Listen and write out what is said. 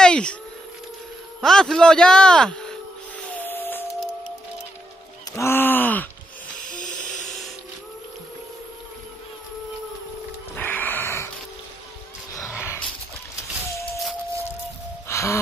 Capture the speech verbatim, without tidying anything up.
¡Hazlo ya! ¡Ah!